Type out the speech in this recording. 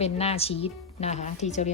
เป็นหน้าชีตนะคะที่จะเรียก